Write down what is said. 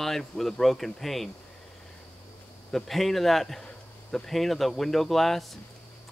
With a broken pane. The pane of the window glass.